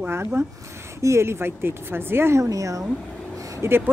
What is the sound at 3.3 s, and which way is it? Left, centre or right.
Vehicle, right.